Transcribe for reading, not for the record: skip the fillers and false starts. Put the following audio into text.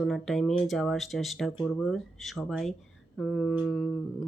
ওনার টাইমে যাওয়ার চেষ্টা করব সবাই।